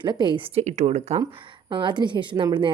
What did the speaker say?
Paste ഇട്ട് കൊടുക്കാം. അതിനുശേഷം നമ്മൾ